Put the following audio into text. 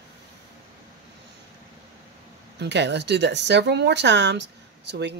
Okay, let's do that several more times so we can